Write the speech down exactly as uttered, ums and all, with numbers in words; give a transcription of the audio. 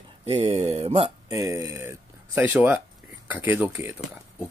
えー、まあ、えー、最初は掛け時計とか。